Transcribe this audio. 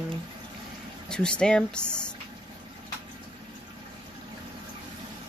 Two stamps.